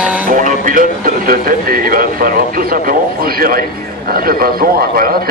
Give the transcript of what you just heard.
Pour nos pilotes de tête, et il va falloir tout simplement gérer, hein, de façon à voilà,